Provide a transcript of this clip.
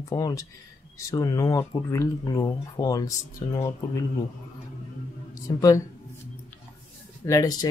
False, so no output will glow. False, so no output will glow. Simple. Let us check.